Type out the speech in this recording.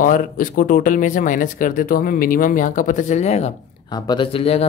और इसको टोटल में से माइनस कर दे तो हमें मिनिमम यहाँ का पता चल जाएगा। हाँ पता चल जाएगा।